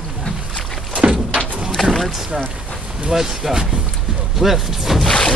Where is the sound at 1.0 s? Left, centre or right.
Right.